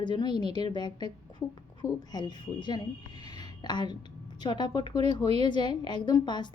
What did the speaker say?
জন্য এই নেটের ব্যাগটা খুব খুব হেল্পফুল, জানেন। আর চটাপট করে হয়ে যায় একদম 5।